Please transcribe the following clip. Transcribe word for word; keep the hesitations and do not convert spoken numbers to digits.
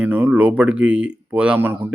నేను లోపలికి పోదాం అనుకుంటే.